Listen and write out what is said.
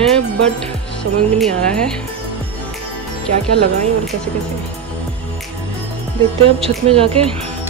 But समझ में नहीं आ रहा है क्या क्या लगाएं और कैसे कैसे। देखते हैं अब छत में जाके।